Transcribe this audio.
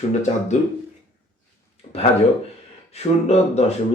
042 ভাজক 0.